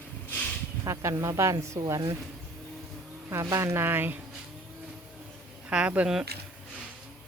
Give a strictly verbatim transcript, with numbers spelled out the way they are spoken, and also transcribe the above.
พากันมาบ้านสวน มาบ้านนาย พาเบิง